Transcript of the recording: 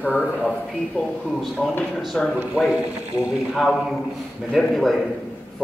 Curve of people whose only concern with weight will be how you manipulate it.